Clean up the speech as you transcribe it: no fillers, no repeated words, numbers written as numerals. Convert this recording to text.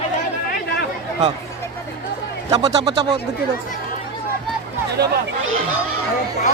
হ্যাঁ, চাপো চাপো চাপো, দেখে দাও।